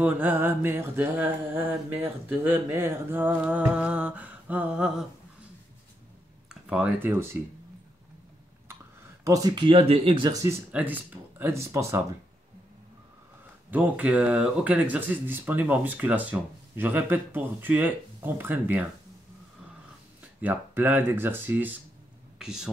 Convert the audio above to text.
La merde, merde, merde. Ah. Faut arrêter aussi. Pensez qu'il y a des exercices indispensables. Donc, aucun exercice disponible en musculation. Je répète pour que tu comprennes bien. Il y a plein d'exercices qui sont